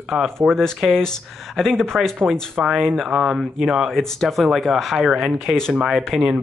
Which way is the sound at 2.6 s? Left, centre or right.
Centre.